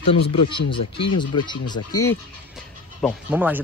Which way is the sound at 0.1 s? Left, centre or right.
Centre.